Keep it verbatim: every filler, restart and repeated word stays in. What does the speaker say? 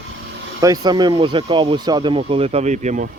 Та й самим, може, каву сядемо, коли та вип'ємо.